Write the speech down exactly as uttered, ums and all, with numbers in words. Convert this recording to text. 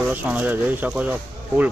લસણ છે, જોઈ શકો છો ફૂલ.